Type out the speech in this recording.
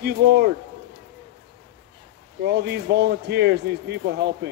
You, Lord, for all these volunteers and these people helping.